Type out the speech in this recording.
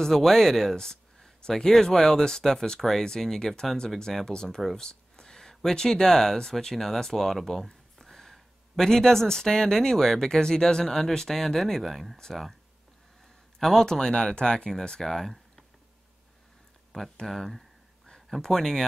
Is the way it is. It's like, here's why all this stuff is crazy, and you give tons of examples and proofs. Which he does, which, you know, that's laudable. But he doesn't stand anywhere because he doesn't understand anything. So I'm ultimately not attacking this guy. But I'm pointing